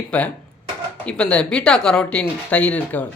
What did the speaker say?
இப்போ இந்த beta carotene தயிர் இருக்க.